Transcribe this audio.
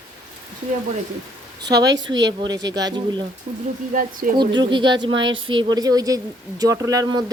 শুয়ে পড়েছে। সবাই শুয়ে পড়েছে গাছগুলো। কুদরুকি গাছ শুয়ে। কুদরুকি গাছ মায়ের শুয়ে পড়েছে, ওই যে জটলার মধ্যে।